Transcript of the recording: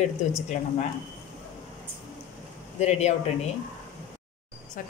எடுத்து வச்சுக்கலாம் நம்ம. இது ரெடி ஆகட்டும். நீ.